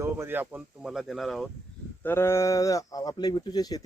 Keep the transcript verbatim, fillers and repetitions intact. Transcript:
व्हिडिओमध्ये आपण तुम्हाला देणार आहोत. तर अ, आपले विटूचे शेती.